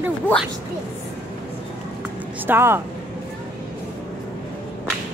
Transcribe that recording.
Watch this. Stop.